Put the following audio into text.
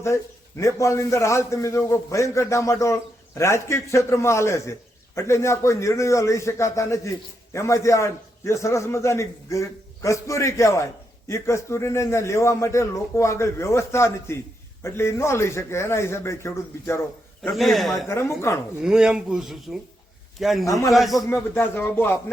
થઈ. નેપાળની અંદર હાલ તમે જોવો કે ભયંકર ડામાડોળ રાજકીય ક્ષેત્રમાં હાલે છે, એટલે ત્યાં કોઈ નિર્ણયો લઈ શકાતા નથી. એમાંથી આ જે સરસ મજાની કસ્તુરી કહેવાય, એ કસ્તુરીને ત્યાં લેવા માટે લોકો આગળ વ્યવસ્થા નથી, એટલે એ ન લઈ શકે. એના હિસાબે ખેડૂત બિચારો તકલીફમાં અત્યારે મુકાણો. હું એમ પૂછું છું કે આ આમાં લગભગ મેં બધા જવાબો આપને.